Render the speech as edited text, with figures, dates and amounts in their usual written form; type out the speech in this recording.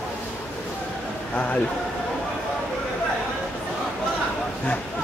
Caralho.